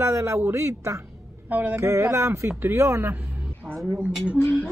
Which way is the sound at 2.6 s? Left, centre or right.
Right.